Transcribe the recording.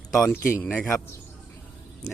ตอนกิ่งนะครับ